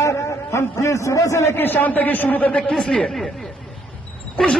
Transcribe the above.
हम सुबह से लेकर शाम तक ये शुरू करते किस लिए? कुछ।